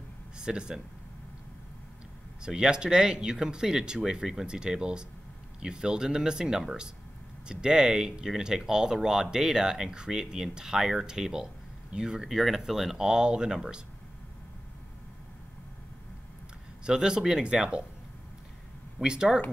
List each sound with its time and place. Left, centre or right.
0.4 s speech: centre
2.4 s speech: centre
16.8 s speech: centre
19.0 s speech: centre